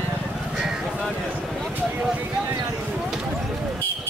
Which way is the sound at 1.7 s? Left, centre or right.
Right.